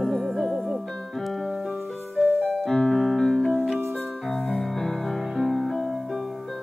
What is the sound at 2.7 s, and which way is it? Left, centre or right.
Piano, centre.